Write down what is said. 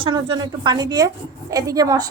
কষানোর জন্য একটু পানি দিয়ে এদিকে মশলা।